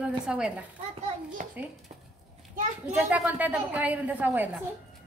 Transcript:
Donde su abuela. ¿Sí? ¿Usted está contenta porque va a ir donde su abuela? Sí.